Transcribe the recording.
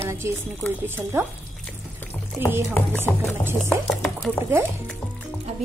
चाहिए इसमें कोई भी शलगम। तो ये हमारे शलगम अच्छे से घुट गए। अभी।